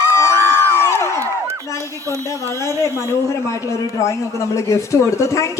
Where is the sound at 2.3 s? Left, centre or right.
Left.